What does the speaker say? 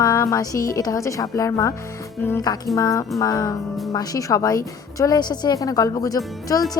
মা, মাসি, এটা হচ্ছে শাপলার মা, কাকিমা, মা, মাসি সবাই চলে এসেছে। এখানে গল্পগুজব চলছে।